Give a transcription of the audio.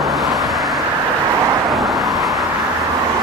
(no speech)